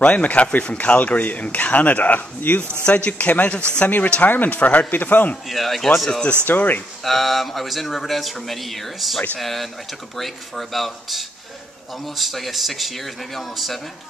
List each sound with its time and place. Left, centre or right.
0.0 s a man's voice: left
2.8 s a man's voice: left
3.8 s a man's voice: left
5.5 s speech: centre
6.4 s a man's voice: left
7.0 s speech: centre